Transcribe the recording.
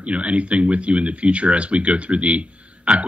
anything with you in the future as we go through the acquisition.